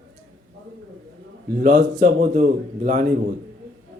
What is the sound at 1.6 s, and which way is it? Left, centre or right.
Speech, right.